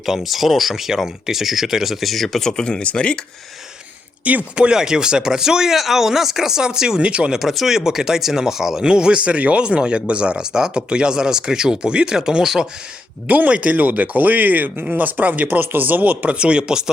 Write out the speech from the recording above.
Там з хорошим хером 1400-1500 одиниць на рік. І в поляків все працює, а у нас, красавців, нічого не працює, бо китайці намахали. Ну ви серйозно, якби зараз, да? Тобто я зараз кричу в повітря, тому що думайте, люди, коли насправді просто завод працює по